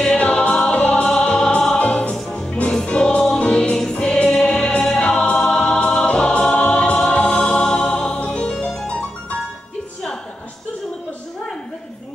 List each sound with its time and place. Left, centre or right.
0.0 s choir: left
0.7 s music: left
1.8 s music: left
3.7 s choir: centre
7.1 s music: left